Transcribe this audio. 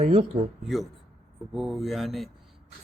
Yok mu? Yok. Bu yani.